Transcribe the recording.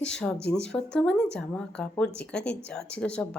সব জিনিসপত্র মানে জামা কাপড় যেখানে যা ছিল সব।